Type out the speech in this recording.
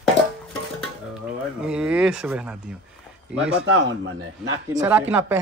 Isso, Bernardinho. Vai botar onde, mané? Será que na perna?